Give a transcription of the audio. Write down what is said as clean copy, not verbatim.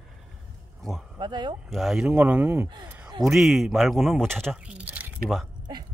맞아요? 야, 이런 거는 우리 말고는 못 찾아. 이봐.